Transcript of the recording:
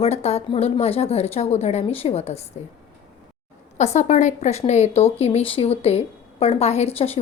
आवडतात म्हणून माझ्या घरच्या गोधड्या मी शिवत असते. असा पण एक प्रश्न येतो की मी शिवते पण बाहेरच्या.